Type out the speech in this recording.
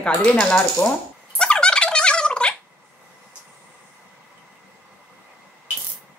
அதுவே நல்லாயிருக்கும்.